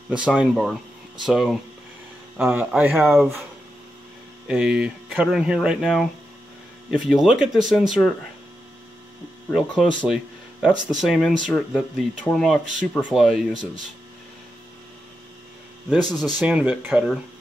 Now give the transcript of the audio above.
The sine bar. So I have a cutter in here right now. If you look at this insert real closely, that's the same insert that the Tormach Superfly uses. This is a Sandvik cutter.